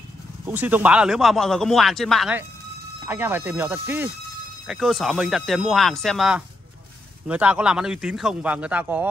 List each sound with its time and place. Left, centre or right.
0.5 s speech: centre